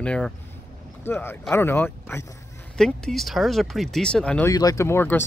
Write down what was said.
I don't know. I think these tires are pretty decent. I know you like the more aggressive.